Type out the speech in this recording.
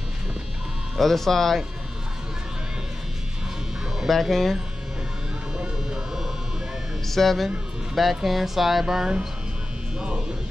Other side, backhand. 7, backhand, sideburns.